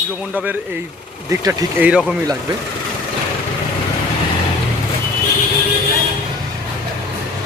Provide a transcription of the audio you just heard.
পুজো মণ্ডপের এই দিকটা ঠিক এই রকমই লাগবে।